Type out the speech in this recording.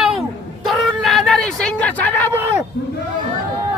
Turunlah dari singgasanamu.